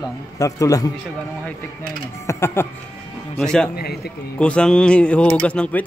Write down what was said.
Lang. Sakto lang. Hindi siya ganong high-tech na yun eh. Yung sa Xiaomi high-tech eh. Kusang huhugas ng puwet.